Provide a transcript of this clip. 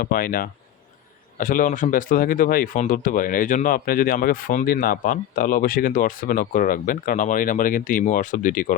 পাই না। আসলে অনেক সময় ব্যস্ত থাকি তো ভাই, ফোন ধরতে পারি না। এই জন্য আপনি যদি আমাকে ফোন দিয়ে না পান তাহলে অবশ্যই কিন্তু হোয়াটসঅ্যাপে নক করে রাখবেন, কারণ আমার এই নাম্বারে কিন্তু ইমো হোয়াটসঅ্যাপ দুইটি করা।